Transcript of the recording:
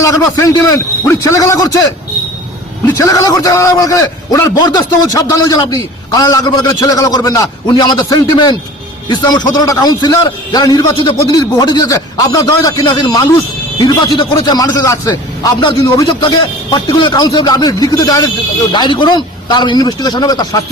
Agarwal sentiment, উনি ছেলেখেলা করছে, উনি ছেলেখেলা করছে কানাইলাল আগরওয়ালকে। ওনার বরদাস্ত বল, সাবধান হয়ে যান আপনি। কানাইলাল আগরওয়ালকে ছেলেখেলা করবেন না, উনি আমাদের সেন্টিমেন্ট। ইসলামের 17টা কাউন্সিলর যারা নির্বাচিত প্রতিনিধি ভোটে দিয়েছে, আপনার দয়া কিনা মানুষ নির্বাচিত করেছে, মানুষের আসছে। আপনার যদি অভিযোগ থাকে পার্টিকুলার কাউন্সিলর, আপনি লিখিত ডায়েরি করুন, তার ইনভেস্টিগেশন হবে, তার শাস্তি।